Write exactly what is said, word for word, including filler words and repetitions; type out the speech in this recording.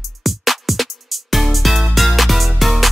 (no speech)